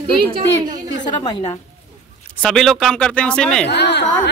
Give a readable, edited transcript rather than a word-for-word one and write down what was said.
तीसरा महीना। सभी लोग काम करते हैं उसी में?